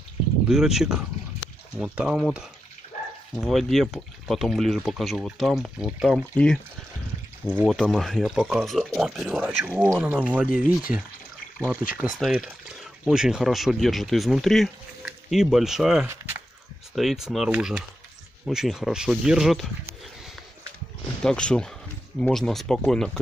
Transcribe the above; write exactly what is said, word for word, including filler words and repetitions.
Дырочек вот там вот в воде, потом ближе покажу, вот там, вот там и вот она, я показываю. Вот, переворачиваю, вон она в воде, видите, латочка стоит. Очень хорошо держит изнутри и большая стоит снаружи. Очень хорошо держит. Так что можно спокойно.